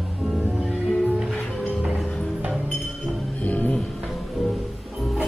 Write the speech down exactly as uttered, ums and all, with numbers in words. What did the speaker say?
Mm.